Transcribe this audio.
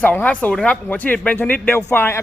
250 ครับ หัวฉีดเป็นชนิดเดลไฟ.